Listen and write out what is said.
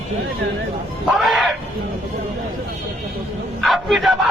তবে আপনি যে।